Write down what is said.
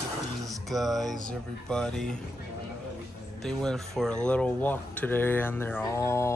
These guys, everybody, they went for a little walk today and they're all